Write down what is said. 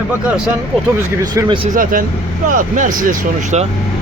Bakarsan otobüs gibi sürmesi zaten rahat, Mercedes sonuçta.